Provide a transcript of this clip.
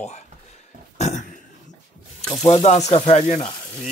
Då får jag danska färgerna.